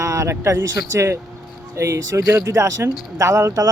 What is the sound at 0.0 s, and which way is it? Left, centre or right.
Speech, right.